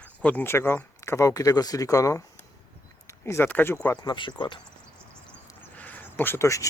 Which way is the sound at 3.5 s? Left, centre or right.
Left.